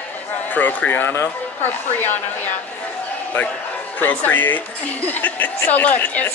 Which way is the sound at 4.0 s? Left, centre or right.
Left.